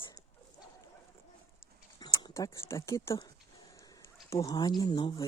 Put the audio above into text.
Так, такі то погані новини.